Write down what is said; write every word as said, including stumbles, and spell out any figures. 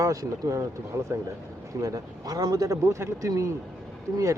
আসি না, তুমি তো ভালো চ্যাংড়া, তুমি একটা পাড়ার মধ্যে একটা বউ থাকলে তুমি তুমি।